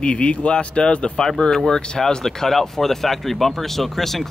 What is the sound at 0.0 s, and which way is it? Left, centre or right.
Speech, left.